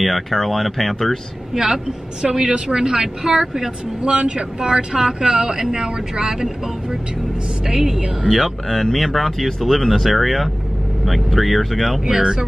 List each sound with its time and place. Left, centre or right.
0.0 s speech: centre
1.5 s a woman's voice: centre
4.0 s a woman's voice: right; by 8.3 s centre
8.3 s speech: centre
12.1 s speech: right